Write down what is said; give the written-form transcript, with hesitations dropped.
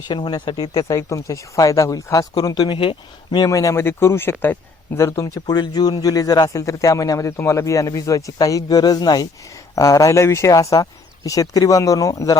होण्यासाठी त्याचा एक तुमच्याशी फायदा होईल. खास करून तुम्ही हे मे महिन्यामध्ये करू शकताय. जर तुमचे पुढील जून जुलै जर असेल तर त्या महिन्यामध्ये तुम्हाला बियाणं भिजवायची काही गरज नाही. राहिला विषय असा की शेतकरी बांधवांनो, जर